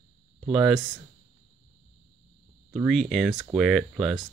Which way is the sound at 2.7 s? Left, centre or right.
Centre.